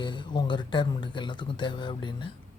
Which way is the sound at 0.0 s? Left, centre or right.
Centre.